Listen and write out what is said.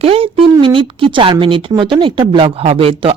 3 minute কি 4 মিনিটের মতন একটা ব্লগ হবে। তো।